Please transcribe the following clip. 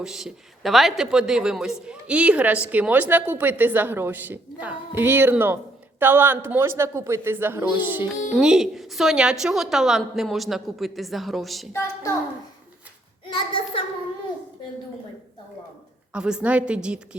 Давайте подивимось. Іграшки можна купити за гроші? Так. Вірно. Талант можна купити за гроші? Ні. Соня, а чого талант не можна купити за гроші? То надо самому придумать талант. А ви знаєте, дітки,